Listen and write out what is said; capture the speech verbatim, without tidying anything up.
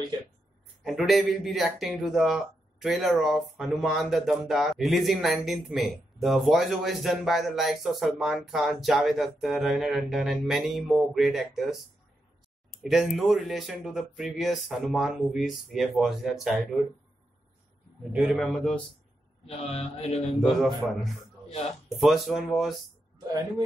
And today we'll be reacting to the trailer of Hanuman the Damdar, releasing nineteenth May. The voiceover is done by the likes of Salman Khan, Javed Akhtar, Raveena Tandon and many more great actors. It has no relation to the previous Hanuman movies we have watched in our childhood. Do you remember those? Yeah, I remember. Those were fun. Yeah. The first one was The animation.